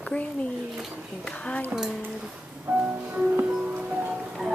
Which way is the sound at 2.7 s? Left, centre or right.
Right.